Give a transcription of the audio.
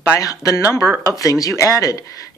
by the number of things you added.